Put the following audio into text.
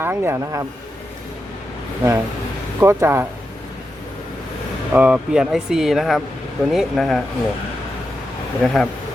างเนี่ยนะครับ ก็จะ เปลี่ยน IC นะครับ ตัวนี้นะฮะเนี่ย นะครับ